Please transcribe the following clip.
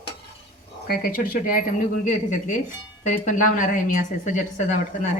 काय काय छोटे छोटे आयटम निघून गेले त्याच्यातले, तरी पण लावणार आहे मी, असे सजावट करणार आहे.